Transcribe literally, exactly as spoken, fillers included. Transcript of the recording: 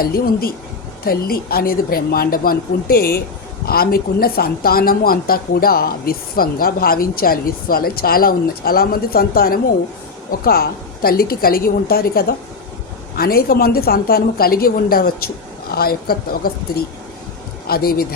తల్లి ఉంది. తల్లి అనేది బ్రహ్మాండము అనుకుంటే ఆమెకున్న సంతానము అంతా కూడా విశ్వంగా భావించాలి. విశ్వాలు చాలా ఉన్న చాలామంది సంతానము ఒక తల్లికి కలిగి ఉంటారు కదా. అనేక మంది సంతానము కలిగి ఉండవచ్చు ఆ యొక్క ఒక స్త్రీ. అదేవిధంగా.